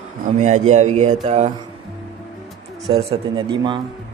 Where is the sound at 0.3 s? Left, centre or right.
Right.